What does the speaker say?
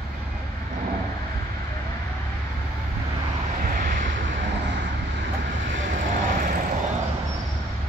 (no speech)